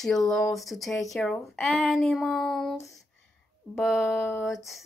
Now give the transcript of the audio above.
She loves to take care of animals, but